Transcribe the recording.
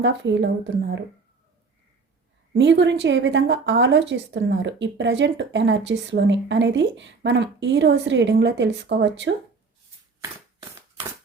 Feel అవుతున్నారు, మీ గురించి ఏ విధంగా ఆలోచిస్తున్నారు ఈ ప్రజెంట్ ఎనర్జీస్లోని అనేది మనం ఈ రోజు రీడింగ్లో తెలుసుకోవచ్చు.